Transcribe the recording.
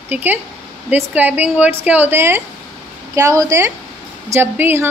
ठीक है, describing words क्या होते हैं? क्या होते हैं? जब भी हम